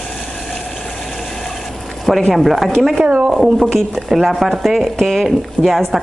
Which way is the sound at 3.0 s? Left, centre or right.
Right.